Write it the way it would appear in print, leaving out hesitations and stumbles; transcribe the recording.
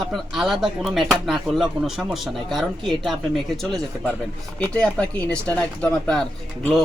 আপনার আলাদা কোনো মেকআপ না করলেও কোনো সমস্যা নাই, কারণ কি এটা আপনি মেখে চলে যেতে পারবেন। এটাই আপনাকে ইনস্ট্যান্ট একদম আপনার গ্লো।